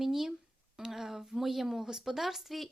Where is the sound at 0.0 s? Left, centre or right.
Centre.